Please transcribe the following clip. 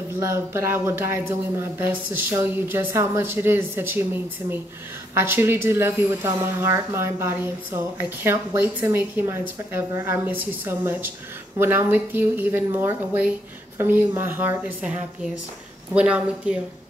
Love, but I will die doing my best to show you just how much it is that you mean to me. I truly do love you with all my heart, mind, body, and soul. I can't wait to make you mine forever. I miss you so much. When I'm with you, even more away from you, my heart is the happiest. When I'm with you.